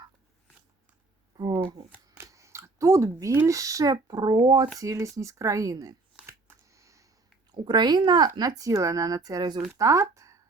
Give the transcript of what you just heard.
Ого. Тут більше про цілісність країни. Україна націлена на цей результат.